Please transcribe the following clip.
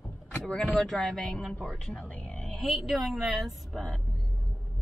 So we're gonna go driving, unfortunately. I hate doing this, but.